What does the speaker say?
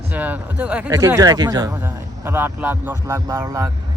এক একজন এক একজন। কারো 8 লাখ, 10 লাখ, 12 লাখ।